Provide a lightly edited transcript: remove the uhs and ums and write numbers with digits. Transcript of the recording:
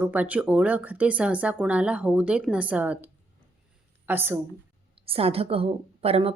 स्वरूपाची ओळख ते सहसा कुणाला होऊ देत नसत. असो. साधकहो, परम.